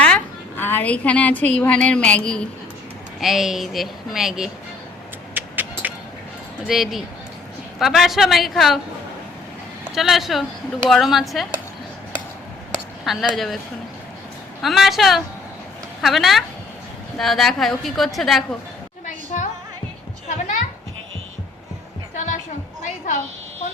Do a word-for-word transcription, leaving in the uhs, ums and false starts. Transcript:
আর এইখানে আছে ইভানের ম্যাগি, এই যে ম্যাগি রেডি। বাবা আসো, ম্যাগি খাও, চলো আসো। একটু গরম আছে, ঠান্ডা হয়ে যাবে এক্ষুনি। মামা আসো, খাবে না? দাও দেখায় ও কি করছে দেখো। ম্যাগি খাও, খাবে না? চলো আসো, ম্যাগি খাও।